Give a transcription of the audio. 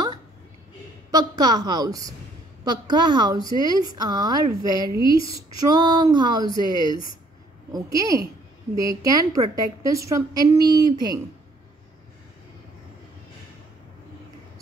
Pakka house. Pakka houses are very strong houses. Okay, they can protect us from anything.